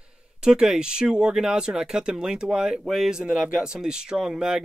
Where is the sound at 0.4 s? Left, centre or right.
Centre.